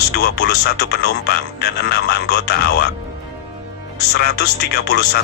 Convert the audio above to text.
121 penumpang dan 6 anggota awak. 131